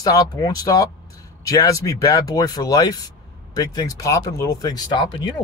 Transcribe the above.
Stop, won't stop. Jasmy, bad boy for life. Big things popping, little things stopping. You know